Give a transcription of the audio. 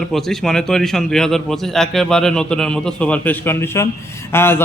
25, মানে তৈরি সন 2025, একেবারে নতুনের মতো super fresh condition.